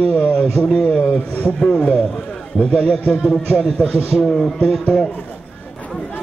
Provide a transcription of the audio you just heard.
Journée football. Le Gallia Club de Lucciana est associé au Téléthon.